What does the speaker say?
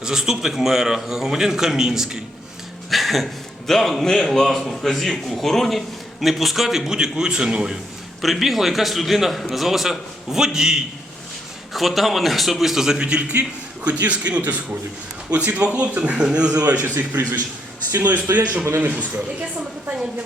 Заступник мера, громадянин Камінський, дав негласну вказівку охороні не пускати будь-якою ціною. Прибігла якась людина, назвалася водій. Хватав мене особисто за петельки, хотів скинути сходів. Оці два хлопці, не називаючи цих прізвищ, стіною стоять, щоб мене не пускати. Яке саме питання для